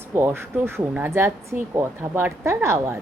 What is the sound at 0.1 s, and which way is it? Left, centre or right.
Speech, right.